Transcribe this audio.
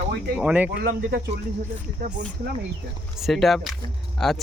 অনেক বললাম যেটা 40,000 যেটা বলছিলাম এইটা সেট আপ।